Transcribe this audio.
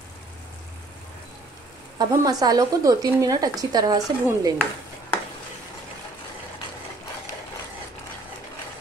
अब हम मसालों को 2-3 मिनट अच्छी तरह से भून लेंगे।